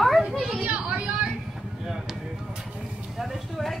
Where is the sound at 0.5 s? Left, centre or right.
Right.